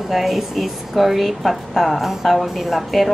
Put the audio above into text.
Guys, is curry patta ang tawag nila. Pero